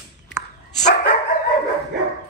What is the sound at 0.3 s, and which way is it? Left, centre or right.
Dog, left.